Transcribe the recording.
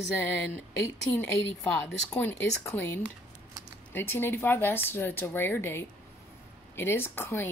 Is in 1885. This coin is cleaned. 1885 S, so it's a rare date. It is clean.